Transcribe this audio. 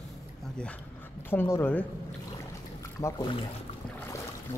여기 통로를 막고 있네요.